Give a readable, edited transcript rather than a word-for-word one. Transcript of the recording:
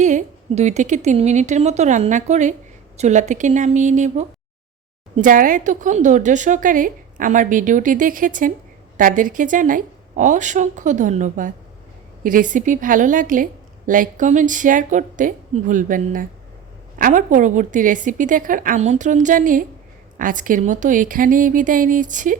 দিয়ে 2 থেকে 3 মিনিটের মতো রান্না করে চুলা থেকে নামিয়ে নেব। যারা এতক্ষণ ধৈর্য সহকারে আমার ভিডিওটি দেখেছেন তাদেরকে জানাই অসংখ্য ধন্যবাদ। রেসিপি ভালো লাগলে like, comment, share করতে ভুলবেন না। আমার পরবর্তী রেসিপি দেখার আমন্ত্রণ জানিয়ে আজকের মতো এখানেই বিদায় নিচ্ছি।